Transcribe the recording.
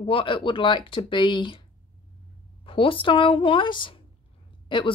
what it would like to be pour style wise. It was